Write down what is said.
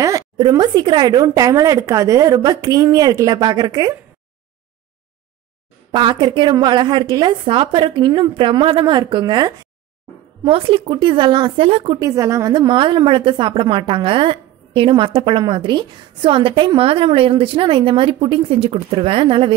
ரொம்ப சீக்கிரம் ஆகிடும், டைமெல்லாம் எடுக்காது. ரொம்ப க்ரீமியாக இருக்குல்ல பார்க்குறக்கே ரொம்ப அழகாக இருக்குல்ல, சாப்பிட்றதுக்கு இன்னும் பிரமாதமாக இருக்குங்க. மோஸ்ட்லி குட்டீஸ் எல்லாம், சில குட்டீஸ் எல்லாம் வந்து மாதுளம்பழத்தை சாப்பிட மாட்டாங்க, ஏன்னா மற்ற பழம் மாதிரி. ஸோ அந்த டைம் மாதுளம்பழம் இருந்துச்சுன்னா நான் இந்த மாதிரி புட்டிங் செஞ்சு கொடுத்துருவேன். நல்லா.